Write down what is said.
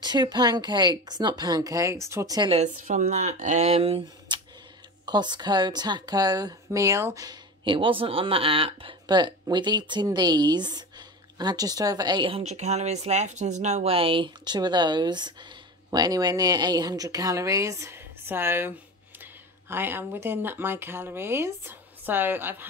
Two pancakes, not pancakes, tortillas from that Costco taco meal. It wasn't on the app, but with eating these, I had just over 800 calories left, and there's no way two of those were anywhere near 800 calories. So I am within my calories. So I've